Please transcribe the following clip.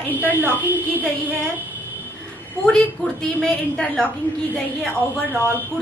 Interlocking की गई है, पूरी कुर्ती में इंटरलॉकिंग की गई है। ओवरऑल।